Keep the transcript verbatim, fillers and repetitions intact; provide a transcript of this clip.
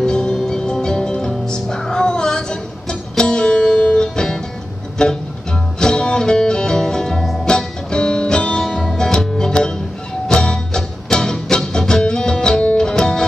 (no speech)